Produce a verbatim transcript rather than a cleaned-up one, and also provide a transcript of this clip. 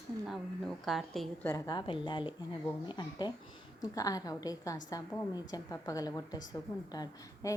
చేస్తున్నావు నువ్వు? కార్ తీయు, త్వరగా వెళ్ళాలి అని భూమి అంటే ఇంకా ఆ రౌడీ కాస్త భూమి చెంప పగలగొట్టేస్తూ ఉంటాడు. ఏ.